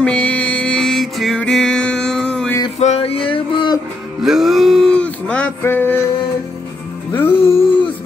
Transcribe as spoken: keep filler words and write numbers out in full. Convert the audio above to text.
Me to do if I ever lose my breath, lose.